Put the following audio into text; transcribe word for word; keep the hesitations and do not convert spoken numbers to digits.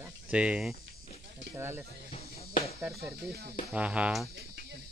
Sí. Hay que darles prestar servicio. Ajá.